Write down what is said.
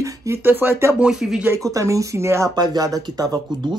E foi até bom esse vídeo aí que eu também ensinei a rapaziada que tava com dúvida.